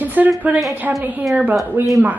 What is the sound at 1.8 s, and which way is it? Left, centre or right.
Speech, right.